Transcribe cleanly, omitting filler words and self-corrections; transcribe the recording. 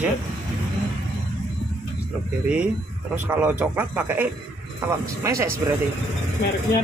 Ya. Strawberry. Terus kalau coklat pakai apa, Mas? Meses berarti. Mereknya.